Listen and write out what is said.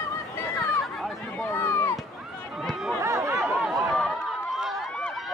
Eyes on the ball, ladies.